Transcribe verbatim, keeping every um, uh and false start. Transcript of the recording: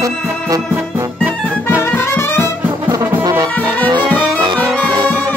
(no speech)